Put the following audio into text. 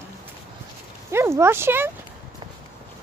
You're Russian?